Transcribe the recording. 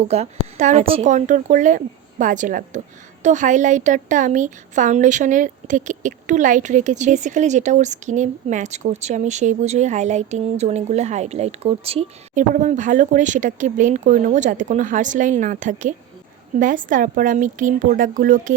তার উপর কন্ট্রোল করলে বাজে লাগতো। তো হাইলাইটারটা আমি ফাউন্ডেশনের থেকে একটু লাইট রেখেছি, বেসিক্যালি যেটা ওর স্কিনে ম্যাচ করছে আমি সেই বুঝেই হাইলাইটিং জোনেগুলো হাইলাইট করছি। এরপর আমি ভালো করে সেটাকে ব্লেন্ড করে নেবো যাতে কোনো হার্শ লাইন না থাকে। ব্যাস, তারপর আমি ক্রিম প্রোডাক্টগুলোকে।